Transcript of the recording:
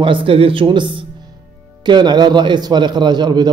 المعسكر ديال تونس كان على الرئيس فريق الرجاء البيضاوي.